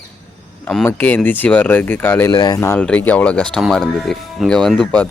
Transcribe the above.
நமக்கே எந்திரிச்சி வர்றதுக்கு காலையில் 4:30க்கு அவ்வளோ கஷ்டமாக இருந்தது. இங்கே வந்து.